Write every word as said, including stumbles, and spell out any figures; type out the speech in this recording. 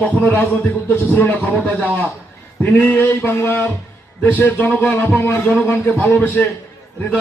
কখনো রাজনৈতিক উদ্দেশ্য ছিল না ক্ষমতা যাওয়া। তিনি এই বাংলার দেশের জনগণ, আপামর জনগণকে ভালোবেসে হৃদয়।